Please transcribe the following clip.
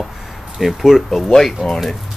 and put a light on it.